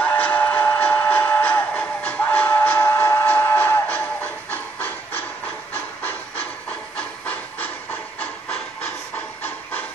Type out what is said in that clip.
(no speech)